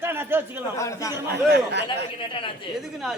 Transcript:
நான் வச்சுக்கலாம். சீக்கிரமா. இதெல்லாம் வைக்கணும்டா. எதுக்கு நான்?